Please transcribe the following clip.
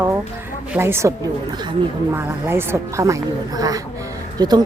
ไลฟ์สดอยู่นะคะ มีคนมาไลฟ์สดผ้าไหมอยู่นะคะ อยู่ตรง